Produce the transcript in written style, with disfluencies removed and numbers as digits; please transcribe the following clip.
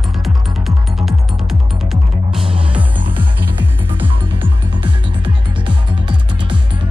(no speech)